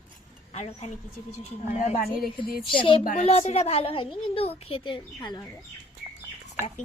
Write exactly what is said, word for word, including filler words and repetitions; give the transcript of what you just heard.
আর ওখানে কিছু কিছু সিঙ্গারা আমরা বানিয়ে রেখে দিয়েছি, এখন বানাচ্ছি। শেপগুলো অতটা ভালো হয়নি, কিন্তু খেতে ভালো হবে। স্টাফিং।